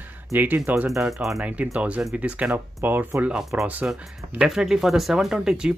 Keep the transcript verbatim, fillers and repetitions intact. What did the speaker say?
eighteen thousand or nineteen thousand with this kind of powerful uh, processor. Definitely for the seven twenty G.